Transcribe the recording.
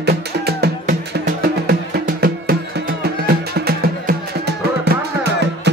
थोडं थांब ना.